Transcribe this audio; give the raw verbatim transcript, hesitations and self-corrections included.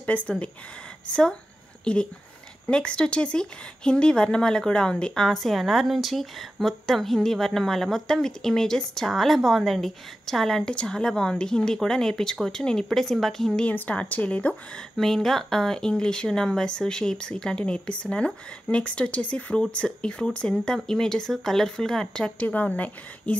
చెప్పేస్తుంది. సో ఇది నెక్స్ట్ వచ్చేసి హిందీ వర్ణమాల కూడా ఉంది. ఆసే అనార్ నుంచి మొత్తం హిందీ వర్ణమాల మొత్తం విత్ ఇమేజెస్ చాలా బాగుందండి. చాలా అంటే చాలా బాగుంది. హిందీ కూడా నేర్పించుకోవచ్చు. నేను ఇప్పుడే సింబాకి హిందీ ఏం స్టార్ట్ చేయలేదు. మెయిన్గా English, numbers, shapes ఇట్లాంటివి నేర్పిస్తున్నాను. నెక్స్ట్ వచ్చేసి ఫ్రూట్స్. ఈ ఫ్రూట్స్ ఎంత ఇమేజెస్ కలర్ఫుల్గా అట్రాక్టివ్గా ఉన్నాయి.